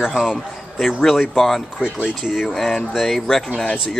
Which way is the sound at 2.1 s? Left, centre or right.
Centre.